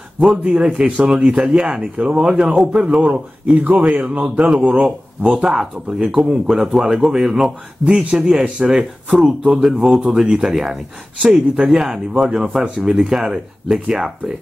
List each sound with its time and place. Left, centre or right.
0.4 s speech: right
4.8 s speech: centre
11.2 s speech: right
11.6 s speech: centre